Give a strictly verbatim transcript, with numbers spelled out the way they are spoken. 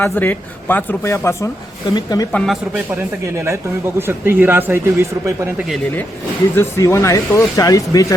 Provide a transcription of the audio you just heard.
आज रेट पाच रुपयापासून कमीत कमी पन्नास रुपयेपर्यंत गेलेला आहे. तुम्ही बघू शकता, ही रास आहे ती वीस रुपयेपर्यंत गेलेली आहे. ही जो सी वन आहे तो चाळीस बेचाळीस.